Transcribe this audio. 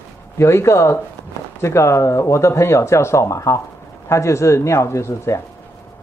有一个这个我的朋友教授嘛，哈，他就是尿就是这样。